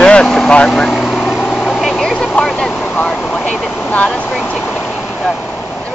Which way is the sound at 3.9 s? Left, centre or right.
Left.